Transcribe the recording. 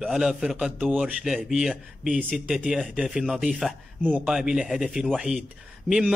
على فرقة دوار شلاهبية ب6 أهداف نظيفة مقابل هدف وحيد، مما.